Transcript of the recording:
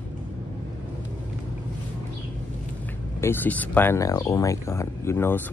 It's spanner. Oh my god, you know.